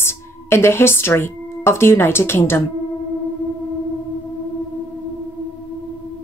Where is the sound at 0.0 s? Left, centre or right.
Left.